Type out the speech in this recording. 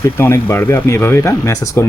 স্পিডটা অনেক বাড়বে। আপনি এভাবে এটা ম্যাসাজ করে।